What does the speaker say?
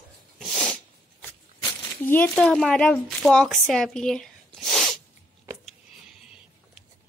ये तो हमारा बॉक्स है अब ये।